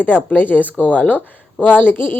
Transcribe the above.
Apply చేసుకోవాలో వాళ్ళకి.